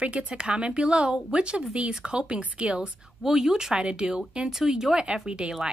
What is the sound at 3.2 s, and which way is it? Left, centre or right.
A woman's voice, centre.